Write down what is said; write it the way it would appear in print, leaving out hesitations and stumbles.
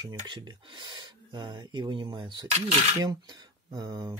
К себе и вынимается. И затем